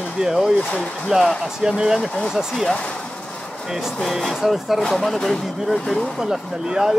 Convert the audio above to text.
El día de hoy hacía 9 años que no se hacía. Es algo que se está retomando el Colegio de Ingenieros del Perú con la finalidad.